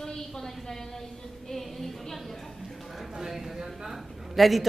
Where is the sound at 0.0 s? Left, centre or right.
Centre.